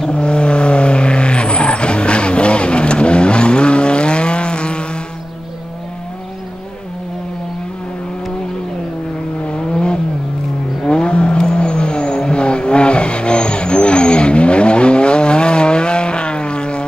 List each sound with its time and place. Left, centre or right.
0.1 s vehicle: left
9.7 s vehicle: left